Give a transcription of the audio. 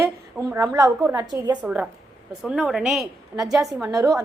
ரம்லாவுக்கு ஒரு நற்செய்தியாக சொல்கிறான். இப்போ சொன்ன உடனே நஜ்ஜாசி மன்னரும்